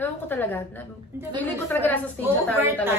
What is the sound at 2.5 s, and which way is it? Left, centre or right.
Speech, centre.